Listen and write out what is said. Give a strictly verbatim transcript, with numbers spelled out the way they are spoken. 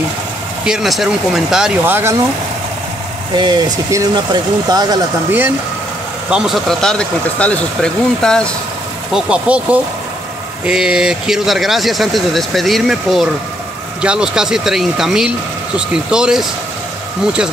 Quieren hacer un comentario, háganlo. Eh, si tienen una pregunta, háganla también. Vamos a tratar de contestarles sus preguntas poco a poco. Eh, quiero dar gracias antes de despedirme por ya los casi treinta mil suscriptores. Muchas